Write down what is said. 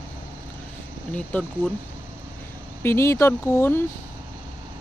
อันนี้ต้นคูณ ปีนี้ต้นคูณ